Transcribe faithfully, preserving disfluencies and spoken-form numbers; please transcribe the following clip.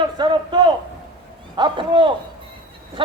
산업도 앞으로.